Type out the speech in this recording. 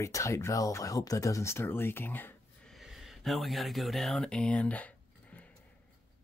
Tight valve. I hope that doesn't start leaking. Now we gotta go down and